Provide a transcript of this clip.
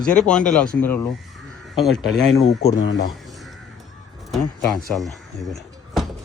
ചെറിയ പോയിന്റല്ലേ ആവശ്യം വരുള്ളൂ. അങ്ങ് ഇട്ടാളി, ഞാൻ അതിനോട് ഊക്ക് കൊടുക്കുന്നുണ്ടോ? ആ താ ഇൻഷാ അല്ലാ. ആയിക്കോട്ടെ.